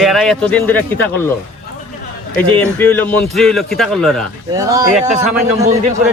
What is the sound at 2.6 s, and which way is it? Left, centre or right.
Speech, centre.